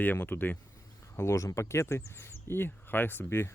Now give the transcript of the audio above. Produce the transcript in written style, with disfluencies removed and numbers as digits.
Даємо туди, ложимо пакети, і хай собі.